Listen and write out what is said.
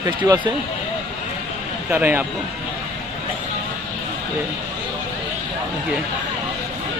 Festival से दिखा रहे हैं आपको। ये देखिए।